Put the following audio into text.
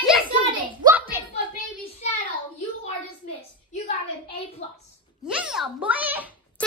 You're getting whooping. For Baby Shadow, you are dismissed. You got an A+. Yeah, boy.